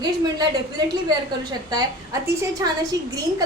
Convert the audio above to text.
एंगेजमेंटला definitely wear करू शकताय. अतिशय छान अशी ग्रीन.